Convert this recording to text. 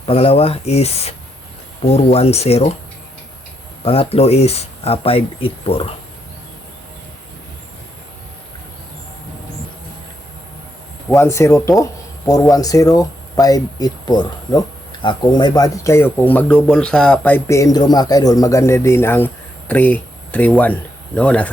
Pangalawa is 410. Pangatlo is 584. 102, 410, 584, no? Kung may budget kayo, kung mag-double sa 5 PM draw mga ka-idol, maganda din ang 331, no? Nasa